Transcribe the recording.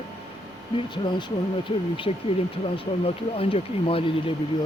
Bir transformatör, yüksek gerilim transformatörü ancak imal edilebiliyor.